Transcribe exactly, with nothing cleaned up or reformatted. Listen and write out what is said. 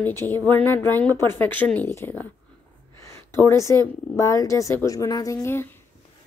चाहिए, वरना ड्राइंग में परफेक्शन नहीं दिखेगा। थोड़े से बाल जैसे कुछ बना देंगे।